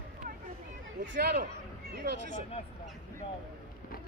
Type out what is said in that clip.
Luciano, igrač iza.